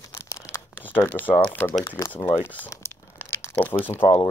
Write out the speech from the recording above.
To start this off, I'd like to get some likes, hopefully some followers.